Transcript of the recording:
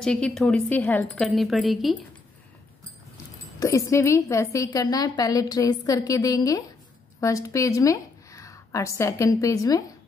बच्चे की थोड़ी सी हेल्प करनी पड़ेगी। तो इसमें भी वैसे ही करना है, पहले ट्रेस करके देंगे फर्स्ट पेज में और सेकंड पेज में।